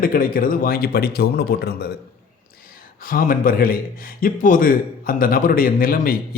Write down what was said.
கிடைக்கிறது, வாங்கி படிக்கவும்னு போட்டிருந்தது. ஆம் நண்பர்களே, இப்போது அந்த நபருடைய நிலைமை